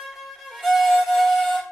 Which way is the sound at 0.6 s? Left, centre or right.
Centre.